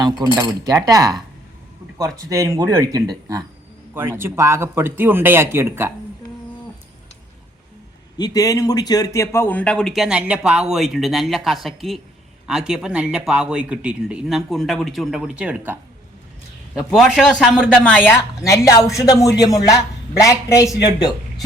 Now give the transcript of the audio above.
നമുക്ക് ഉണ്ട പിടിക്കാട്ടാ. കുറച്ച് തേനും കൂടി ഒഴിക്കുന്നുണ്ട്. കുഴച്ച് പാകപ്പെടുത്തി ഉണ്ടയാക്കി എടുക്കാം. ഈ തേനും കൂടി ചേർത്തിയപ്പോൾ ഉണ്ട പിടിക്കാൻ നല്ല പാകമായിട്ടുണ്ട്. നല്ല കസക്കി ആക്കിയപ്പോൾ നല്ല പാകമായി കിട്ടിയിട്ടുണ്ട്. ഇനി നമുക്ക് ഉണ്ട പിടിച്ച് എടുക്കാം. പോഷക സമൃദ്ധമായ നല്ല ഔഷധ മൂല്യമുള്ള ബ്ലാക്ക് റൈസ് ലഡ്ഡു.